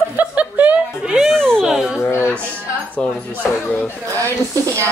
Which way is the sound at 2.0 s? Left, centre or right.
Left.